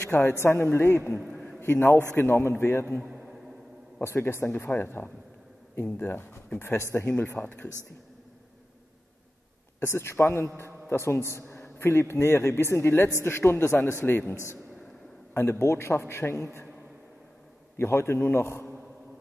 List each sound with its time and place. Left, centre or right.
0.1 s a man's voice: left
4.0 s a man's voice: left
7.1 s speech: left
9.8 s a man's voice: left
15.6 s a man's voice: left
17.7 s a man's voice: left